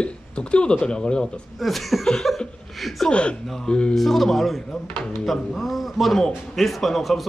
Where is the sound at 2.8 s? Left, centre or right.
Centre.